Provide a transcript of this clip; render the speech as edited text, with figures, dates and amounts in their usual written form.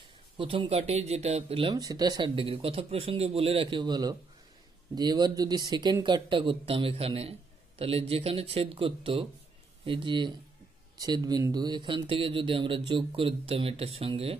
প্রথম কাটে যেটা পেলাম সেটা 60 ডিগ্রি। কথা প্রসঙ্গে বলে রাখি ভালো যে এবার যদি সেকেন্ড কাটটা করতাম এখানে, তাহলে যেখানে ছেদ করতো, এই যে ছেদবিন্দু, এখান থেকে যদি আমরা যোগ করে দিতাম এটার সঙ্গে।